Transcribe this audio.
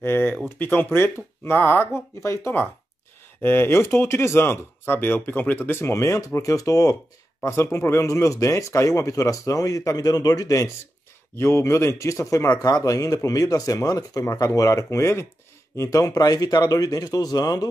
O picão preto na água e vai tomar. Eu estou utilizando, sabe, o picão preto desse momento, porque eu estou passando por um problema nos meus dentes, caiu uma obturação e está me dando dor de dentes. E o meu dentista foi marcado ainda para o meio da semana, que foi marcado um horário com ele. Então, para evitar a dor de dente, eu estou usando.